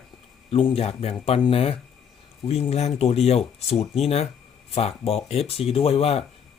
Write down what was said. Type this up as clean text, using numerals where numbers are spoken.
ลุงอยากแบ่งปันนะ วิ่งล่างตัวเดียว สูตรนี้นะ ฝากบอก FC ด้วยว่า